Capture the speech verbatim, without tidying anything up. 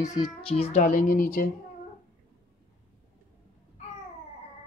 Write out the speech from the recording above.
सी चीज़ डालेंगे नीचे।